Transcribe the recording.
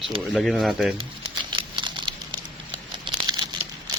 So, ilagay na natin.